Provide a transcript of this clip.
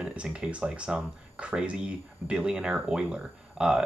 Is in case like some crazy billionaire oiler